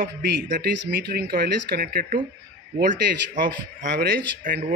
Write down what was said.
Of B, that is metering coil, is connected to voltage of average and